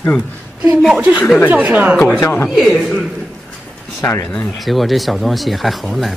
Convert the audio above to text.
这是猫，这是狗叫声啊！狗叫，吓人呢。结果这小东西还吼奶。